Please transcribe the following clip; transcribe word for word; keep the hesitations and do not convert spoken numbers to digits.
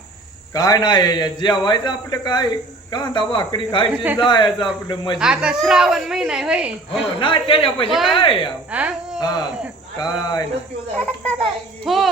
काय नाही, जेवायचं आपलं, काय कांदा भाकरी खायची, जायचं आपलं मजा. आता श्रावण महिना आहे होय. हो नाही, त्याच्यापाशी काय आहे? हा? हा, काय नाही. हो.